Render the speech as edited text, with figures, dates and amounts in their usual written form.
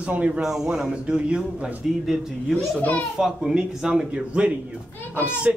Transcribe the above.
Is only round one. I'ma do you like D did to you, so don't fuck with me, cause I'ma get rid of you. I'm sick.